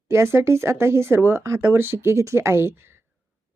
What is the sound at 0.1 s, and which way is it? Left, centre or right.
Speech, right.